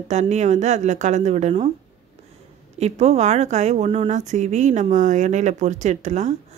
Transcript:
தண்ணியை வந்து அதில் கலந்து விடணும். இப்போது வாழைக்காயை ஒன்று ஒன்றா சீவி நம்ம எண்ணெயில் பொரித்து எடுத்துடலாம்.